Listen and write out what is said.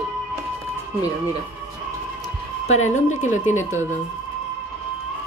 Mira, mira. Para el hombre que lo tiene todo.